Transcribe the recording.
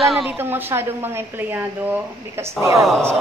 Wala na dito masyadong mga empleyado because they are also